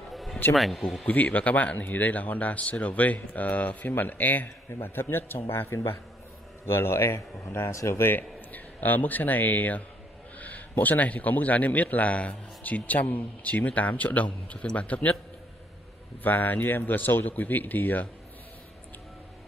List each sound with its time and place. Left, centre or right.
0.1 s a sound: centre
0.6 s speech: centre
1.0 s a man's voice: left
8.1 s a man's voice: left
16.2 s speech: left